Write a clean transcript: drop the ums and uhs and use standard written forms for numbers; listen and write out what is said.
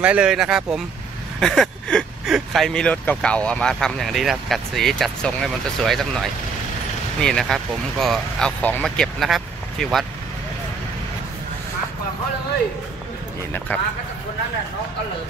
ไว้เลยนะครับผม ใครมีรถเก่าๆเอามาทำอย่างนี้นะจัดสีจัดทรงให้มันสวยสักหน่อย นี่นะครับ ผมก็เอาของมาเก็บนะครับ ที่วัด นี่นะครับ คนนั้นน่ะน้องตะเลิด